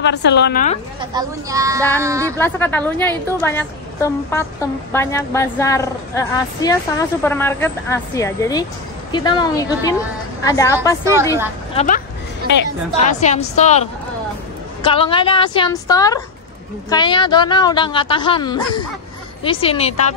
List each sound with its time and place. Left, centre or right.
0.0 s a woman's voice: left
1.1 s speech: centre
2.3 s a woman's voice: centre
11.7 s a woman's voice: left